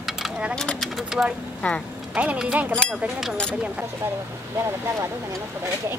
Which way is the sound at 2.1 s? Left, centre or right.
Centre.